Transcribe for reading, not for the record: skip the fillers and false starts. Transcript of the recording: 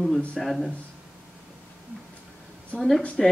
With sadness. So the next day,